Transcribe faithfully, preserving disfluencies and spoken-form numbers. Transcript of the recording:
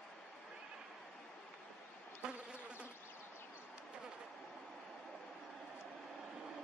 (no speech)